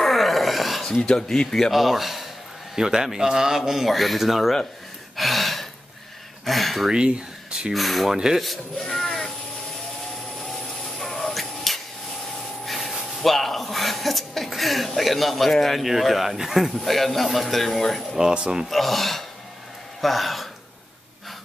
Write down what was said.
So you dug deep, you got more. You know what that means? One more. That means another rep. 3, 2, 1, hit it. Wow. I got nothing left anymore. And you're done. I got nothing left anymore. Awesome. Oh, wow.